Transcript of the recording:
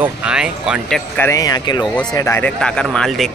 लोग आएँ, कांटेक्ट करें यहाँ के लोगों से, डायरेक्ट आकर माल देख।